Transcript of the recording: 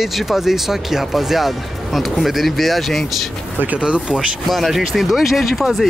De fazer isso aqui, rapaziada. Mano, tô com medo dele ver a gente. Tô aqui atrás do poste. Mano, a gente tem dois jeitos de fazer